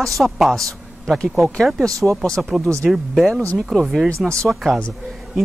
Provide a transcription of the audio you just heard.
Passo a passo, para que qualquer pessoa possa produzir belos microverdes na sua casa.